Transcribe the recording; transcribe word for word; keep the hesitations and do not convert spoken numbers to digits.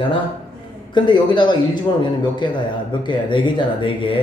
잖아. 근데 여기다가 일 집어넣으면 얘는 몇 개가야? 몇 개야? 네 개잖아, 네 개.